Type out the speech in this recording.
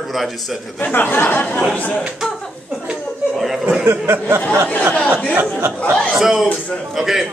What I just said to them. What did you say? You got the right idea. So, okay.